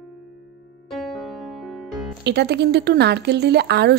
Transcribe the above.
এটাতে কিন্তু একটু নারকেল দিলে আরও